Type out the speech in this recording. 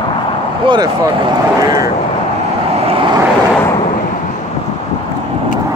What a fucking beer.